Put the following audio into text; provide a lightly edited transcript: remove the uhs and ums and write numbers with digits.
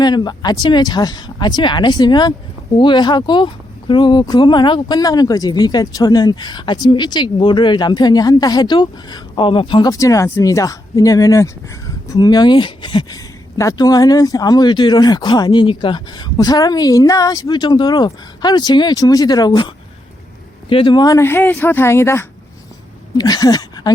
아침에 안 했으면 오후에 하고, 그리고 그것만 하고 끝나는 거지. 그러니까 저는 아침 일찍 뭐를 남편이 한다 해도 막 반갑지는 않습니다. 왜냐면은 분명히 낮 동안은 아무 일도 일어날 거 아니니까 뭐 사람이 있나 싶을 정도로 하루 종일 주무시더라고. 그래도 뭐 하나 해서 다행이다. 안.